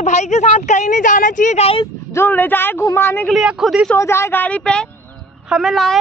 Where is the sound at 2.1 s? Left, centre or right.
Left.